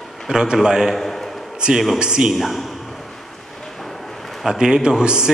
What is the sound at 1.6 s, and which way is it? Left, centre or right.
Speech, right.